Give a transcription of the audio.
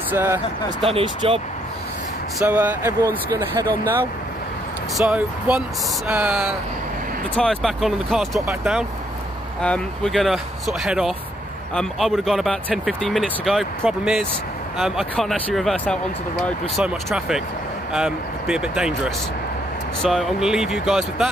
Has done his job. So everyone's going to head on now. So once the tyre's back on and the car's dropped back down, we're going to sort of head off. I would have gone about 10-15 minutes ago. Problem is, I can't actually reverse out onto the road with so much traffic. It'd be a bit dangerous. So I'm going to leave you guys with that.